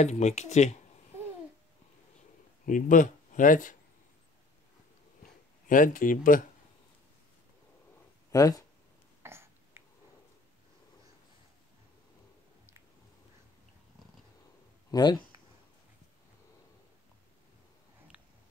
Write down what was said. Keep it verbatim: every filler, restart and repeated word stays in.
Hadi măchițe. Bă, hai. Hai, bă. Hai. Hai.